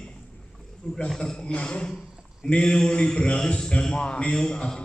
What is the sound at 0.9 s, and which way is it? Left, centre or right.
A man's voice, centre.